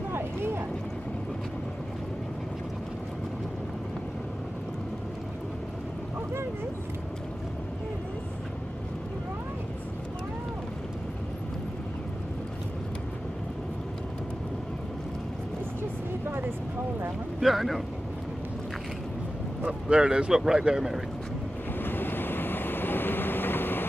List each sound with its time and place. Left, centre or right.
17.4 s speech: centre
19.6 s speech: centre
21.7 s vehicle: left